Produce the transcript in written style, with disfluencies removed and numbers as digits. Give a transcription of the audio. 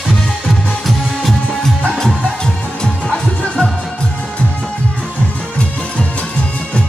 박수 치면서.